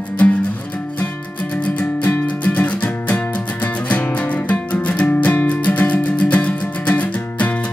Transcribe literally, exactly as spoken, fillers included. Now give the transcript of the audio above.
(no speech)